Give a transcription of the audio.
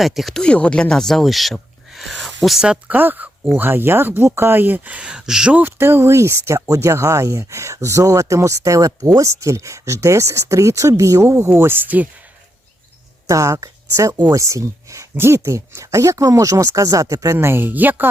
Хто його для нас залишив? У садках, у гаях блукає, жовте листя одягає, золотом устеле постіль, жде сестрицю білу в гості. Так, це осінь. Діти, а як ми можемо сказати про неї? Яка